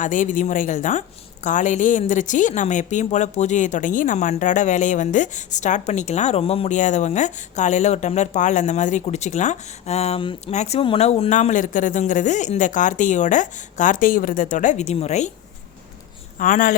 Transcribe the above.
அதே விதிமுறைகள் தான். காலையிலேயே எந்திரிச்சு நம்ம எப்பயும் போல் பூஜையை தொடங்கி நம்ம அன்றாட வேலையை வந்து ஸ்டார்ட் பண்ணிக்கலாம். ரொம்ப முடியாதவங்க காலையில் ஒரு டம்ளர் பால் அந்த மாதிரி குடிச்சிக்கலாம். மேக்ஸிமம் உணவு உண்ணாமல் இருக்கிறதுங்கிறது இந்த கார்த்திகை விரதத்தோட விதிமுறை. ஆனாலும்.